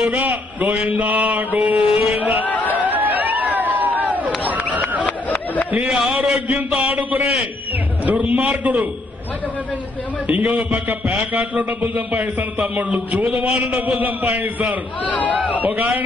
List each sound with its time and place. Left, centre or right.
0.6 s a man's voice: right
2.4 s a sound: left
2.7 s a sound: right
5.9 s a man's voice: centre
7.0 s a sound: right
8.0 s a man's voice: right
10.3 s a man's voice: right
15.0 s a man's voice: left
15.6 s a man's voice: right